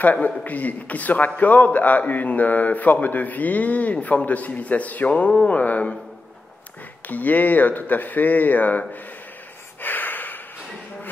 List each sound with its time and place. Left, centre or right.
0.0 s a man's voice: left
7.1 s a man's voice: left
9.8 s snort: left